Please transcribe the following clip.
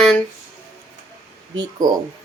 Biko.